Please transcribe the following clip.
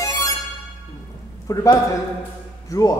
Push button, draw.